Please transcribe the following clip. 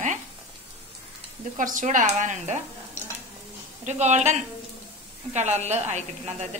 ഇത് കുറച്ചുകൂടെ ആവാനുണ്ട്. ഒരു ഗോൾഡൻ കളറിൽ ആയി കിട്ടണം. അതായത്.